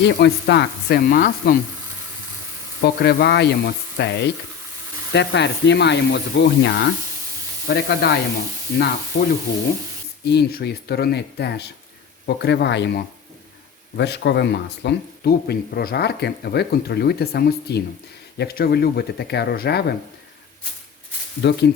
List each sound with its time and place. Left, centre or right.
0.0 s speech: left
2.8 s speech: left
9.1 s speech: left
21.4 s speech: left